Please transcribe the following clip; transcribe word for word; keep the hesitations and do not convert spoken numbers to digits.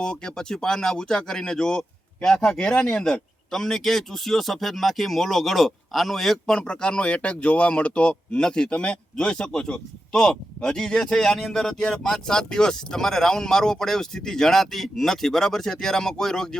કે પછી પાન આ ઊંચા કરીને જુઓ કે આખા ઘેરાની અંદર તમને ક્યાંય ચૂસીઓ, સફેદ માખી, મોલો, ગળો આનો એક પણ પ્રકારનો એટેક જોવા મળતો નથી. તમે જોઈ શકો છો. તો હજી જે છે આની અંદર અત્યારે પાંચ સાત દિવસ તમારે રાઉન્ડ મારવો પડે એવી સ્થિતિ જણાતી નથી, બરાબર છે? અત્યારે આમાં કોઈ રોગ.